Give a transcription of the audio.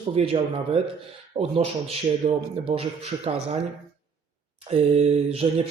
Powiedział nawet, odnosząc się do Bożych przykazań, że nie